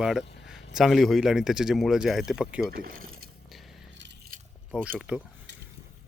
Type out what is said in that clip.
वाढ चांगली होईल आणि त्याचे जे मुळं जे आहे ते पक्के होतील. पाहू शकतो.